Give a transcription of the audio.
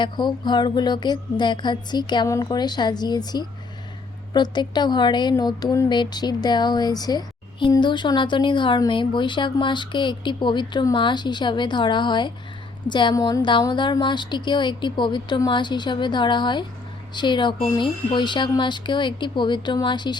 দেখো ঘরগুলোকে দেখাচ্ছি কেমন করে সাজিয়েছি। প্রত্যেকটা ঘরে নতুন বেডশিট দেওয়া হয়েছে। হিন্দু সনাতনী ধর্মে বৈশাখ মাসকে একটি পবিত্র মাস হিসাবে ধরা হয়। যেমন দামোদর মাসটিকেও একটি পবিত্র মাস হিসাবে ধরা হয়, সেই রকমই বৈশাখ মাসকেও একটি পবিত্র মাস।